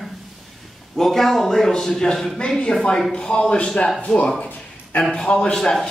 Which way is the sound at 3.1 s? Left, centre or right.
Centre.